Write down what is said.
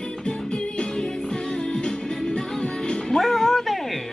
Where are they?